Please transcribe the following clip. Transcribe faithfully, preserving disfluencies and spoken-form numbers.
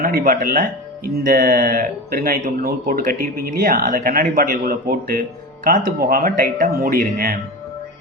கண்ணாடி பாட்டிலில் இந்த பெருங்காயத்துண்டு நூல் போட்டு கட்டியிருப்பீங்க இல்லையா, அதை கண்ணாடி பாட்டிலுக்குள்ளே போட்டு காற்று போகாமல் டைட்டாக மூடிடுங்க.